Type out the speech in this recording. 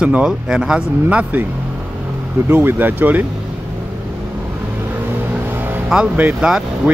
And has nothing to do with the Acholi. Albeit that we